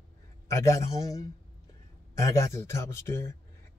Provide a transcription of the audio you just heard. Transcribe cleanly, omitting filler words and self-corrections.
I got home and I got to the top of the stair.